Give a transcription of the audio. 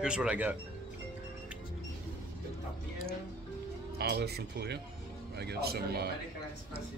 Here's what I got. Olives from Puglia. I got some.